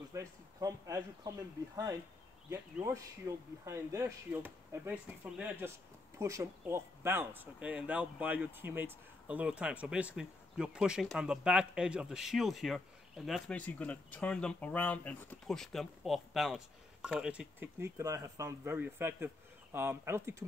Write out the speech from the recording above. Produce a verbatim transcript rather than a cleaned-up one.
Is basically come as you come in behind, get your shield behind their shield, and basically from there just push them off balance, okay? And that'll buy your teammates a little time. So basically you're pushing on the back edge of the shield here, and that's basically gonna turn them around and push them off balance. So it's a technique that I have found very effective. Um, I don't think too